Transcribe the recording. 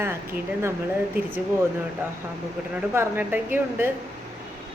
ആക്കിയിട്ട് നമ്മൾ തിരിച്ചു പോകുന്നു കേട്ടോ. അമ്മുക്കുട്ടനോട് പറഞ്ഞിട്ടൊക്കെ ഉണ്ട്.